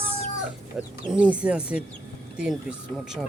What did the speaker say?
আর নিচে আছে 3 পিস, মোট 7।